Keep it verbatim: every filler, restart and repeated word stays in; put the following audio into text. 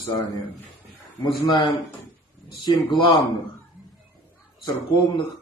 Писания. Мы знаем семь главных церковных.